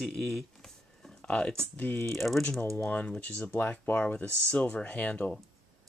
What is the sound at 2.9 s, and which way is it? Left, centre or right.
Speech, left.